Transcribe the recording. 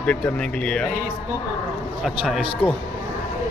Update करने के लिए यार। इसको बोल रहा हूँ। अच्छा इसको।